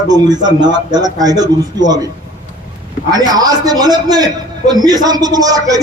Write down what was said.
डोंगरीचा ना त्याला कायदा दुरुस्ती व्हावी. आणि आज ते म्हणत नाही, पण मी सांगतो तुम्हाला कधी.